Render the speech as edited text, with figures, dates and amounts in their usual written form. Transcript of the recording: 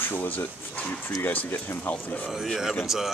Crucial is it for you guys to get him healthy? Yeah, Evan's.